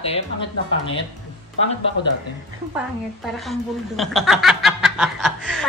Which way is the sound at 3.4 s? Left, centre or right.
Centre.